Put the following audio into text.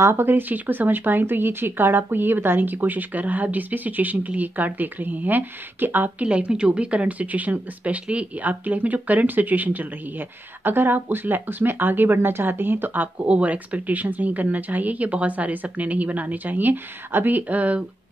आप अगर इस चीज़ को समझ पाएँ तो ये कार्ड आपको ये बताने की कोशिश कर रहा है, आप जिस भी सिचुएशन के लिए कार्ड देख रहे हैं कि आपकी लाइफ में जो भी current situation, specially आपकी लाइफ में जो करंट सिचुएशन चल रही है, अगर आप उसमें आगे बढ़ना चाहते हैं तो आपको ओवर एक्सपेक्टेशंस नहीं करना चाहिए, ये बहुत सारे सपने नहीं बनाने चाहिए। अभी।